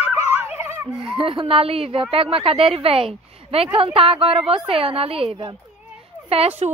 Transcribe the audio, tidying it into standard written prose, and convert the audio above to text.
Ana Lívia, pega uma cadeira e vem. Vem cantar agora você, Ana Lívia. Fecha o